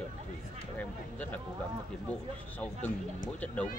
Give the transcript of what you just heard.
Thì các em cũng rất là cố gắng và tiến bộ sau từng mỗi trận đấu.